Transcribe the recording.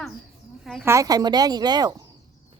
ขายไข่มดแดงอีกแล้ว